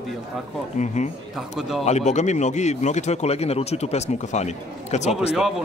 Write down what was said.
Jel tako? Tako da, Ali, boga mi, mnogi tvoje kolege naručuju tu pesmu u kafani, kad se opuste. Dobro, Ja.